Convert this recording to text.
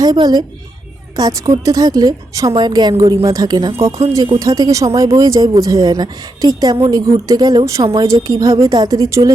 বলে কাজ করতে থাকলে সময়ের জ্ঞান গরিমা থাকে না, কখন যে কোথা থেকে সময় বয়ে যায় বোঝা যায় না। ঠিক তেমনই ঘুরতে গেলেও সময় যে কীভাবে তাড়াতাড়ি চলে।